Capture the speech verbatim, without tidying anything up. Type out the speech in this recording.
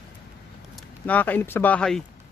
Nakakainip sa bahay.